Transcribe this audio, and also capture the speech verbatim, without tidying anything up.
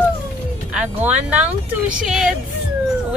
I going down two shades.